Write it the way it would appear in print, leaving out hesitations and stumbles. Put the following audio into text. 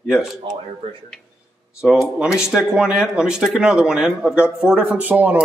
Yes. All air pressure. So let me stick one in. Let me stick another one in. I've got four different solenoids.